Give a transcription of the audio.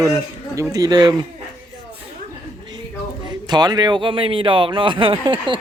อยู่ที่เดิม ถอนเร็วก็ไม่มีดอกเนาะ